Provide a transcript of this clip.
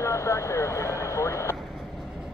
Back there, 40.